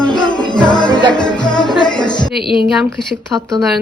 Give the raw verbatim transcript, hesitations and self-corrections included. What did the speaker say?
Yengem kaşık tatlılarını.